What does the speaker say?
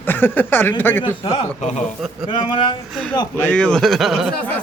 আরেকটু আগে। আমার হয়ে গেছে।